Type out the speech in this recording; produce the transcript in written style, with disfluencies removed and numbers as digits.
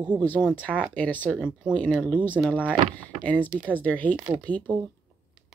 Who was on top at a certain point and they're losing a lot, and it's because they're hateful people.